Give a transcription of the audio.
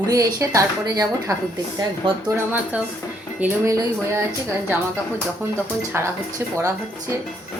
ঘুরে এসে তারপরে যাব ঠাকুর দেখতে। আর ঘরদোর আমার সব এলোমেলোই হয়ে আছে, কারণ জামা কাপড় যখন তখন ছাড়া হচ্ছে, পরা হচ্ছে।